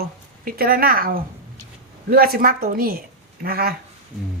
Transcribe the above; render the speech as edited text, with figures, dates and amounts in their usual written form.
พิจารณาเอา เรือสิมักตัวนี้นะคะ อืม